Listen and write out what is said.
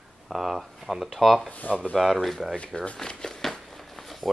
On the top of the battery bag here, what